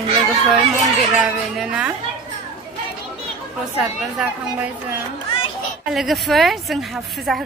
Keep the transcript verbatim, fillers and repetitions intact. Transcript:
लोगोफोर, मन्दिरा बेनो ना, प्रसादबो जाखांबाय जों। लोगोफोर, जोंहा फुजा।